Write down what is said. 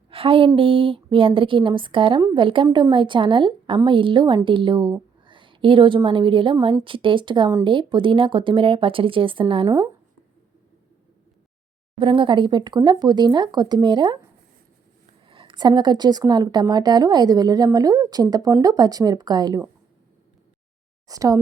Hi అండి, మీ అందరికీ నమస్కారం. Welcome to my channel అమ్మ ఇల్లు వంటిల్లు. ఈరోజు మన వీడియోలో మంచి టేస్ట్గా ఉండే పుదీనా కొత్తిమీర పచ్చడి చేస్తున్నాను. శుభ్రంగా కడిగి పెట్టుకున్న పుదీనా, కొత్తిమీర, సన్నగా కట్ చేసుకున్న 4 టమాటాలు, 5 వెల్లుల్లిరెమ్మలు, చింతపండు, పచ్చిమిరపకాయలు. స్టవ్